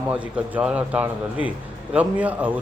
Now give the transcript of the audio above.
ಸಾಮಾಜಿಕ ಜಾಲತಾಣದಲ್ಲಿ ರಮ್ಯಾ ಅವರು.